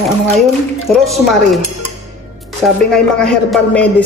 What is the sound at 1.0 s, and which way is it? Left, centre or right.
Speech, centre.